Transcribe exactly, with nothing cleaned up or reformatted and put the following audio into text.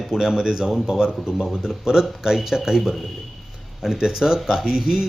पुण्यामध्ये जाऊन पवार कुटुंबाबद्दल परत काहीच्या काही बरळले आणि त्याचं काहीही.